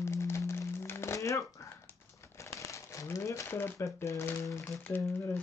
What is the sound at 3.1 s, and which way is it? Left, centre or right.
Speech, left.